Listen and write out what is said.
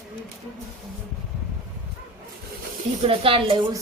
इकडं काढलंय ऊस.